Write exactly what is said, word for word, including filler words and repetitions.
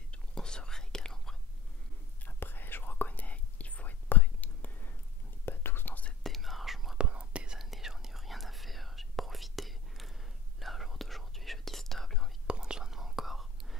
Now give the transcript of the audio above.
On se régale en vrai. Après, je reconnais, il faut être prêt. On n'est pas tous dans cette démarche. Moi, pendant des années, j'en ai rien à faire. J'ai profité. Là, au jour d'aujourd'hui, je dis stop, j'ai envie de prendre soin de mon corps.